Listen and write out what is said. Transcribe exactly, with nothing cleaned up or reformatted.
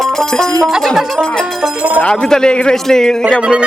আমি তাহলে এখানে আসলে কেমন?